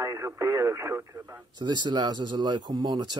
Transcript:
So this allows us a local monitor.